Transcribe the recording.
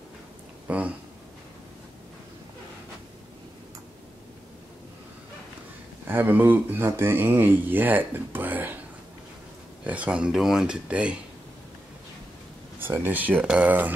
Boom. I haven't moved nothing in yet, but that's what I'm doing today. So this your